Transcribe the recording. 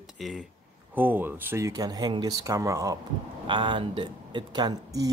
A hole so you can hang this camera up, and it can